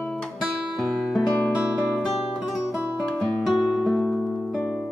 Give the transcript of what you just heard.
(no speech)